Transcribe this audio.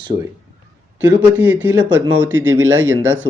सोय. तिरुपती येथील पद्मावती देवीला यंदा.